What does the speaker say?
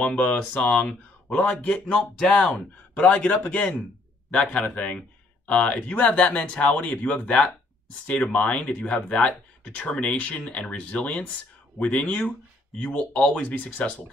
Chumbawamba song, well, I get knocked down, but I get up again, that kind of thing. If you have that mentality, if you have that state of mind, if you have that determination and resilience within you, you will always be successful.